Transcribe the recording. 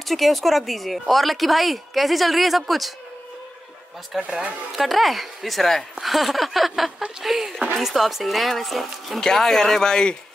चुके हैं, उसको रख दीजिए। और लक्की भाई कैसी चल रही है सब कुछ? बस कट रहा है। कट रहा है? पीस रहा है। पीस तो आप सही रहे हैं वैसे। क्या कर रहे भाई?